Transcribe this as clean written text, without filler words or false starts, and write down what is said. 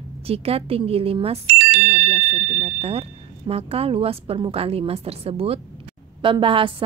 Jika tinggi limas 15 cm, maka luas permukaan limas tersebut. Pembahasan.